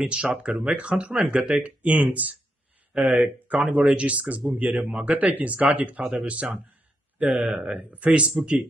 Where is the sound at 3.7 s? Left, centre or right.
Right.